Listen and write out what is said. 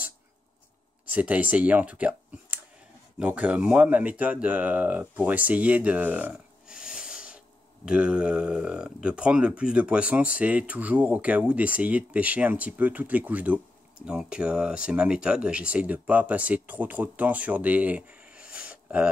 C'est à essayer en tout cas. Donc moi, ma méthode pour essayer de prendre le plus de poissons, c'est toujours au cas où d'essayer de pêcher un petit peu toutes les couches d'eau. Donc c'est ma méthode. J'essaye de ne pas passer trop trop de temps sur des